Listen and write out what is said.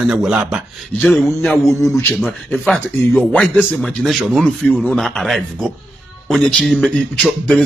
Anya were aba Ijere nya wo onye unu che na. In fact, in your widest imagination, unu feel na arrive go onye chi ime debe.